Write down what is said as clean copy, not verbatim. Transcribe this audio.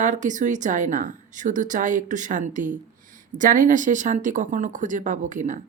আর কিছুই চাই না, শুধু চাই একটু শান্তি। জানি না সেই শান্তি কখনো খুঁজে পাবো কিনা।